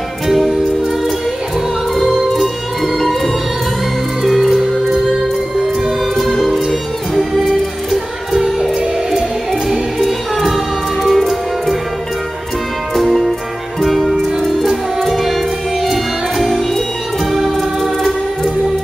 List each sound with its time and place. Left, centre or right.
2.0 s music: centre
6.3 s music: centre
7.3 s music: centre
10.0 s music: centre
12.9 s music: centre